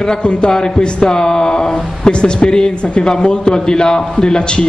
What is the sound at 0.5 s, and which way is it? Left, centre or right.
A man's voice, left.